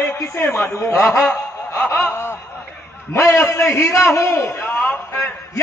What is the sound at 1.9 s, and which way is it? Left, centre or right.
Snicker, left.